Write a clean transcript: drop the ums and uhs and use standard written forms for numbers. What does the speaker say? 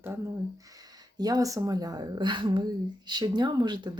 Та ну, я вас умоляю, ви щодня можете.